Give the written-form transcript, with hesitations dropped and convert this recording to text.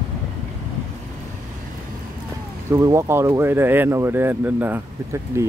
So we walk all the way to the end over there, and then we take the